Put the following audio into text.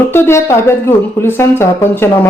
मृतदेह ताब्यात घेऊन पोलिसांचा पंचनामा.